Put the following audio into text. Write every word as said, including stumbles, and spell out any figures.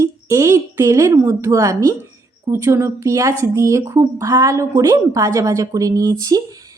এই তেলের মধ্যে আমি কুচনো পেঁয়াজ দিয়ে খুব ভালো করে ভাজা ভাজা করে নিয়েছি।